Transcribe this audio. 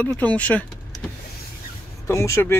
To muszę biegać.